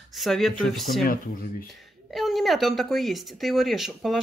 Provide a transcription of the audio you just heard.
Советую всем. Мятый уже весь. И он не мятый, он такой есть. Ты его режь, положи.